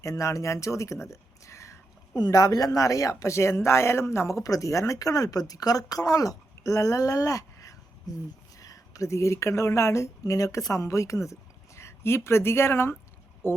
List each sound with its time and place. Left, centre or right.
0.0 s speech: left
2.1 s speech: left
4.4 s speech: left
8.1 s speech: left
8.5 s a woman's voice: left